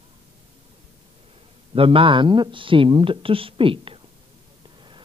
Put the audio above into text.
The man seemed to speak.